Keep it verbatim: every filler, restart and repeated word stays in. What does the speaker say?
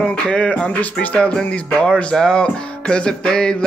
Don't care, I'm just freestyling these bars out. Cause if they